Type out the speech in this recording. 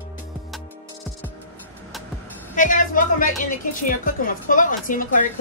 Hey guys, welcome back in the kitchen. You're cooking with Quilla on Team McClary.